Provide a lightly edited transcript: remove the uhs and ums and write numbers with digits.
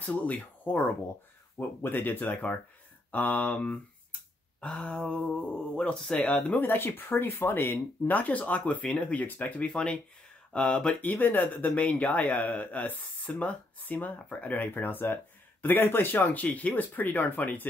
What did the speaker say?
Absolutely horrible what they did to that car. What else to say? The movie's actually pretty funny. Not just Awkwafina, who you expect to be funny, but even the main guy, Sima, I don't know how you pronounce that. But the guy who plays Shang-Chi, he was pretty darn funny too.